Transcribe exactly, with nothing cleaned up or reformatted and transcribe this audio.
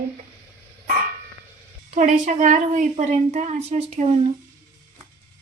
थोड्याशा गार होईपर्यंत अशाच ठेवून.